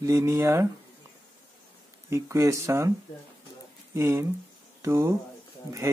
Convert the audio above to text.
Linear equation in two.